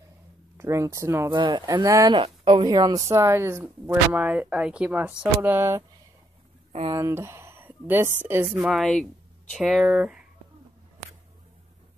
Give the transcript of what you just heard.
Drinks and all that. And then over here on the side is where I keep my soda. And this is my chair.